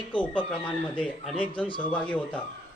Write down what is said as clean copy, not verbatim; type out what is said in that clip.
उपक्रमांमध्ये अनेक जण सहभागी होतात.